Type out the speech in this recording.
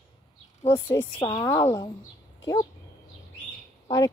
Vocês falam que eu... Hora.